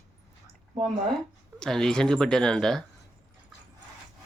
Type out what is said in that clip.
బాగుందా? ఆయన రీసెంట్గా పెట్టారంట.